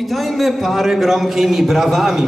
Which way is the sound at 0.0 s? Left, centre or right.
Centre.